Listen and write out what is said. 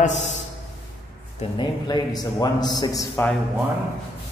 The nameplate is a 1651.